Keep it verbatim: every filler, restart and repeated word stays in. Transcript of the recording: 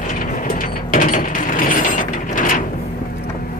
(no speech)